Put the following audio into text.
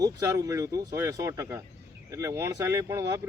ખૂબ સારું મળ્યું હતું, 100%. એટલે ઓણ સાલે પણ વાપર્યું.